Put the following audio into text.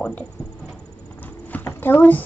Those.